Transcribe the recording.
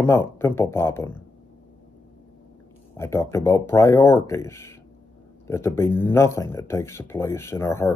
Come out, pimple popping. I talked about priorities, that there be nothing that takes the place in our heart.